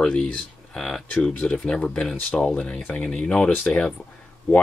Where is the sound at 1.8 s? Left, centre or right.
Centre.